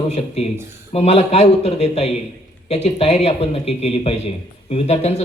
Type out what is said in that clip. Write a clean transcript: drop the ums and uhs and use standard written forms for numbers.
शकतील, मग मला काय उत्तर देता येईल, याची तयारी आपण नक्की केली पाहिजे. मी विद्यार्थ्यांचं.